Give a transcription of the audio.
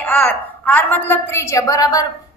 R, R મતલબ ત્રિજ્યા, બરાબર.